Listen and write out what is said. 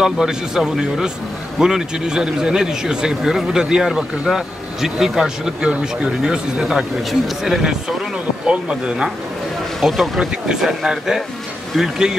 Barışı savunuyoruz. Bunun için üzerimize ne düşüyorsa yapıyoruz. Bu da Diyarbakır'da ciddi karşılık görmüş görünüyor. Siz de takip edin. Meselenin sorun olup olmadığına otokratik düzenlerde ülkeyi